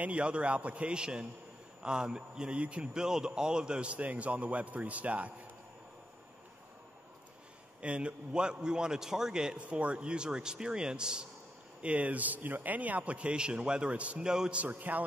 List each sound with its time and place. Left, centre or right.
0.0 s a man's voice: right
2.9 s a man's voice: centre; by 5.3 s right
7.8 s a man's voice: right
11.8 s a man's voice: right
14.2 s a man's voice: centre
14.6 s a man's voice: right